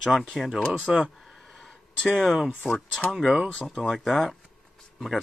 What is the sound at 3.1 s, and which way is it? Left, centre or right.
Speech, centre.